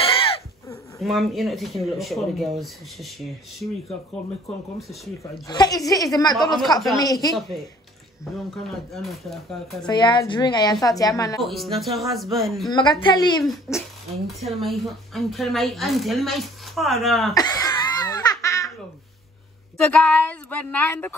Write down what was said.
Mom, you're not taking a little shot with the girls. It's just you. Shericka, come, see Shericka drunk. Is the McDonald's cup for me? Stop it. Drunk and not talk. So yeah, drink and you talk to your man. Oh, it's not her husband. I'm gonna tell him. I'm telling my father. So guys, we're now in the